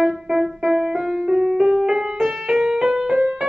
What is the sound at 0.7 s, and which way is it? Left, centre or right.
Music, centre.